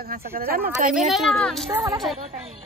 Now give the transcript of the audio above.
कनिहा टूट गई।